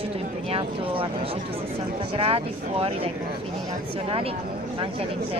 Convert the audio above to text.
Impegnato a 360 gradi fuori dai confini nazionali, ma anche all'interno.